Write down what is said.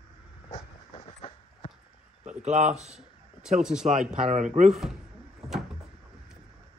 Got the glass tilt and slide panoramic roof.